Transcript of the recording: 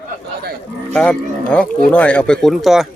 ครับ เอา ปูน้อยเอาไปขุนต่อ